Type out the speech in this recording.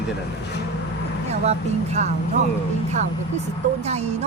จังนั้นน่ะ เนี่ยว่าปิงขาวเนาะ ปิงขาวก็คือสิโตใหญ่เนาะ